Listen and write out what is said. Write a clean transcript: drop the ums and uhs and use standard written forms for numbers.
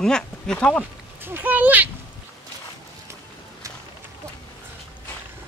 ញាក់គេថត ឃើញ។